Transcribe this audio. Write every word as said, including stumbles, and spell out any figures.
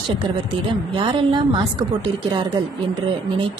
சக்கரவர்த்தியிடம் யாரெல்லாம் மாஸ்க் போட்டிருக்கிறார்கள் என்று நினைக்க.